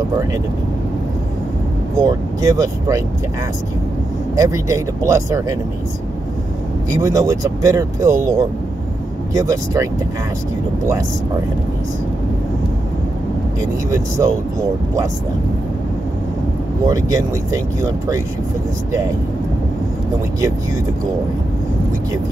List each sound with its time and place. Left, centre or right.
2.0 s speech: centre
4.4 s speech: centre
6.9 s speech: centre
16.8 s speech: centre